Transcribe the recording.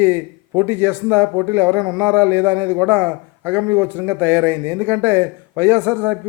పోటీ చేస్తుందా, పోటీలు ఎవరైనా ఉన్నారా లేదా అనేది కూడా అగమ్యగోచరంగా తయారైంది. ఎందుకంటే వైఎస్ఆర్సీపీ.